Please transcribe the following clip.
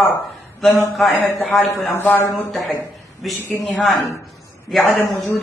ضمن قائمة تحالف الأنبار المتحد بشكل نهائي لعدم وجود.